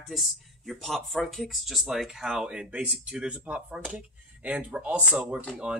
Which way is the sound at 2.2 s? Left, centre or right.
Right.